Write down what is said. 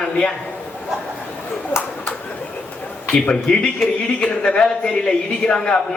இல்லையா? இப்ப இடிக்கிற இந்த வேளச்சேரியில இடிக்கிறாங்க அப்படின்னா.